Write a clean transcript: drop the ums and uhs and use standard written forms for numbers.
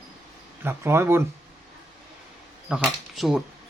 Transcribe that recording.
หลักร้อยบน นะครับ สูตร